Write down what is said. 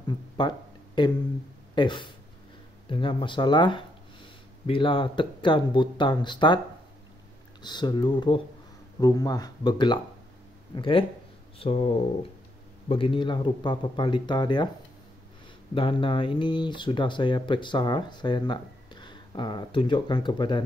4MF. Dengan masalah bila tekan butang start, seluruh rumah bergelap. Okey, so beginilah rupa papan litar dia. Dan ini sudah saya periksa, saya nak tunjukkan kepada